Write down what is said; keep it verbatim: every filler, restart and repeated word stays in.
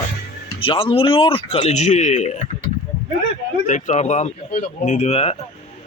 Can vuruyor. Kaleci. Tekrardan Nedim'e.